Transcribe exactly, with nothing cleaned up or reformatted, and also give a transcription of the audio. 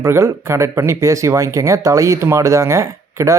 நண்பர்கள் கான்டாக்ட் பண்ணி பேசி வாங்கிக்கோங்க. தலையீத்து மாடு தாங்க. கிடா.